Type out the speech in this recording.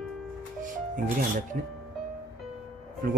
앵글이 안 잡히네?